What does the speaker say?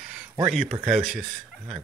Weren't you precocious?